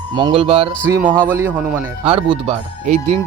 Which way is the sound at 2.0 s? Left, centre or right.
Centre.